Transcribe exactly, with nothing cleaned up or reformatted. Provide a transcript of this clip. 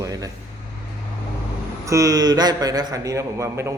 วยเลย คือได้ไปนะคันนี้นะผมว่าไม่ต้อง